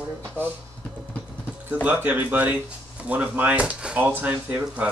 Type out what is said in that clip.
Whatever it's called. Good luck, everybody. One of my all-time favorite products.